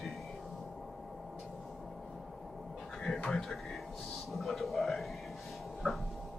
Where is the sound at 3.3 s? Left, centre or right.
Centre.